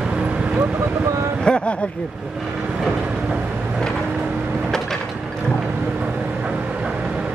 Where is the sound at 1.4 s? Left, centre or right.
Centre.